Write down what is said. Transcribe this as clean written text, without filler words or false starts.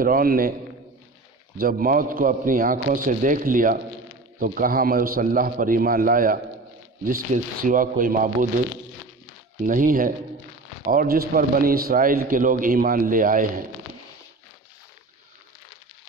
फ़िरौन ने जब मौत को अपनी आँखों से देख लिया तो कहा, मैं उस अल्लाह पर ईमान लाया जिसके सिवा कोई माबूद नहीं है और जिस पर बनी इसराइल के लोग ईमान ले आए हैं।